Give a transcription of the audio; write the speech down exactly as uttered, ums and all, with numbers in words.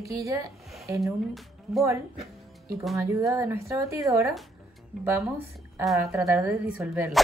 Mantequilla en un bol y con ayuda de nuestra batidora vamos a tratar de disolverla.